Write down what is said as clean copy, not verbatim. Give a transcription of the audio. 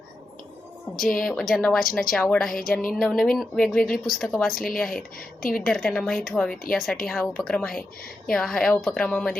ज्यांना वाचनाची आवड आहे, ज्यांनी नवनवीन वेगवेगळी पुस्तकं वाचलेली आहेत, ती विद्यार्थ्यांना माहीत व्हावीत यासाठी हा उपक्रम आहे. या उपक्रमामध्ये.